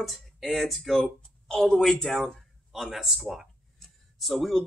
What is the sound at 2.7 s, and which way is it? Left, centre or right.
Speech, centre.